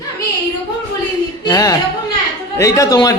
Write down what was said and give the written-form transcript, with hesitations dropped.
আমি এইরকম বলিনি। হ্যাঁ। এরকম না, এতটা। এইটা তোমার।